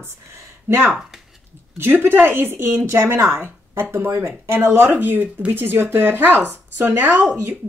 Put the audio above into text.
Now, Jupiter is in Gemini at the moment, and a lot of you, which is your third house. So now